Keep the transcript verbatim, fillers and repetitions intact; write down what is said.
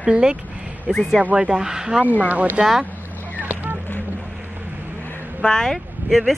Blick ist es ja wohl der Hammer, oder? Weil, ihr wisst